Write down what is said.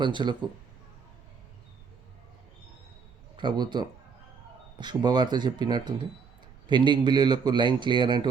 సర్పంచులకు ప్రభుత్వం శుభవార్త చెప్పినట్టుంది. పెండింగ్ బిల్లులకు లైన్ క్లియర్ అంటూ.